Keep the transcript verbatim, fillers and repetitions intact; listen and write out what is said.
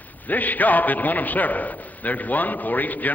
This shop is one of several. There's one for each generation.